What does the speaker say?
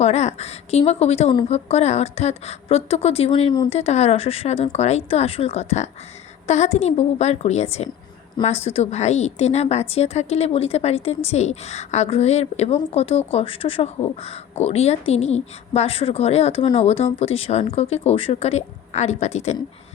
করা কিংবা কবিতা অনুভব করা, অর্থাৎ প্রত্যক্ষ জীবনের মধ্যে তাহার রসাস্বাদন করাই তো আসল কথা। তাহা তিনি বহুবার করিয়াছেন। মাস্তুতো ভাই তেনা বাঁচিয়া থাকিলে বলিতে পারিতেন যে আগ্রহের এবং কত কষ্টসহ করিয়া তিনি বাসর ঘরে অথবা নবদম্পতি শয়নকক্ষে কৈশোরকালে আড়ি পাতিতেন।